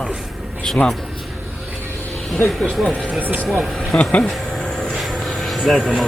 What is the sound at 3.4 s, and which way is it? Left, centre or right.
Speech, centre.